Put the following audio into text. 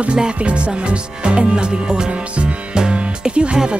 Of laughing summers and loving autumns. If you have a